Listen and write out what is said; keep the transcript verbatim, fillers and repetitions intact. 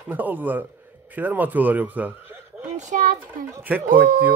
Ne oldular? Bir şeyler mi atıyorlar yoksa? Bir şey atmadım. Checkpoint diyor.